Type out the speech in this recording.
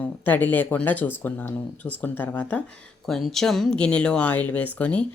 తడి లేకుండా చూసుకున్నాను. చూసుకున్న తర్వాత కొంచెం గిన్నెలో ఆయిల్ వేసుకొని.